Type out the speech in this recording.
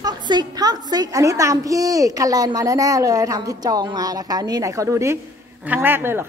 Toxic Toxic อันนี้ตามพี่คัลแลนมาแน่ๆเลยตามพี่จองมานะคะ นี่ไหนขอดูดิ ครั้งแรกเลยเหรอ